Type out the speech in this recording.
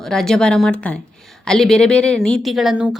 ರಾಜ್ಯಭಾರ ಮಾಡ್ತಾನೆ. ಅಲ್ಲಿ ಬೇರೆ ಬೇರೆ ನೀತಿಗಳನ್ನು.